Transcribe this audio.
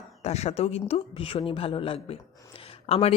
তার সাথেও কিন্তু ভীষণই ভালো লাগবে। আমার।